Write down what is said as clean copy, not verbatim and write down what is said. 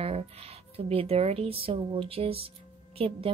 To be dirty, so we'll just keep them.